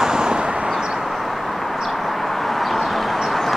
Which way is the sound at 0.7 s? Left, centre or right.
Centre.